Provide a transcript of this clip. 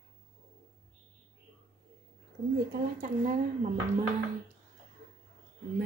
Cũng vì cái lá chanh đó mà mình mê.